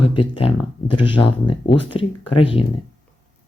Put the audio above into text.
Підтема: Державний устрій країни.